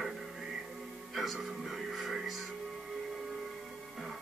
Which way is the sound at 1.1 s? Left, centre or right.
Centre.